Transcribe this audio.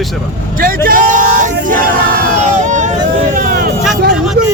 Jai Jai. Chhatrapati.